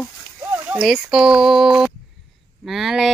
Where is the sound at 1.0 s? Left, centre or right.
Centre.